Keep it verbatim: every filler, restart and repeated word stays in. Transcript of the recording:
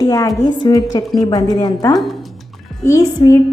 ಆಗಿ ಸ್ವೀಟ್ ಚಟ್ನಿ ಬಂದಿದೆ ಅಂತ. ಈ ಸ್ವೀಟ್.